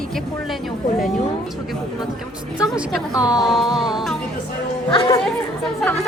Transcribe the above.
이게 꼴레뇨. 꼴레뇨. 저게 고구마 튀김 진짜 맛있겠다.